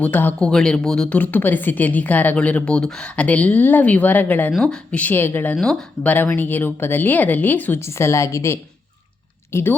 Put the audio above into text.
ಹಕ್ಕುಗಳಿರ್ಬೋದು, ತುರ್ತು ಪರಿಸ್ಥಿತಿ ಅಧಿಕಾರಗಳಿರ್ಬೋದು, ಅದೆಲ್ಲ ವಿವರಗಳನ್ನು, ವಿಷಯಗಳನ್ನು ಬರವಣಿಗೆ ರೂಪದಲ್ಲಿ ಅದರಲ್ಲಿ ಸೂಚಿಸಲಾಗಿದೆ. ಇದು.